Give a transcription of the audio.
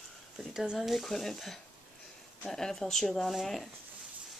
But he does have the equipment, that NFL shield on it.